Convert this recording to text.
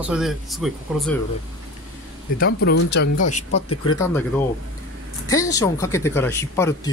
それですごい心強いよね。で、ダンプのうんちゃんが引っ張ってくれたんだけど、テンションかけてから引っ張るって。